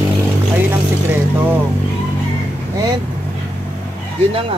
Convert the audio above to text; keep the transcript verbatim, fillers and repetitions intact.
Ayun ang sikreto. And, yun na nga.